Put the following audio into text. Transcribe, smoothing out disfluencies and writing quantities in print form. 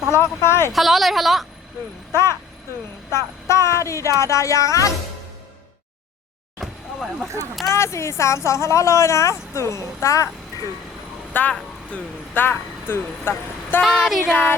ทะเลาะกันไป ทะเลาะเลยทะเลาะ ตึงตะตึงตะตาดีดาดาอย่างอัน 5 4 3 2ทะเลาะเลยนะตึงตะตึง ตะตึงตะตึงตะตาดีดา